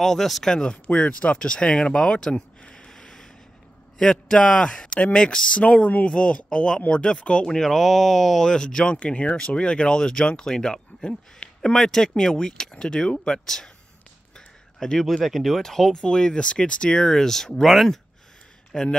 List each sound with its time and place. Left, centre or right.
0.0 s speech: centre
0.8 s speech: left
5.6 s speech: left; by 13.7 s centre
14.8 s speech: centre
15.2 s speech: centre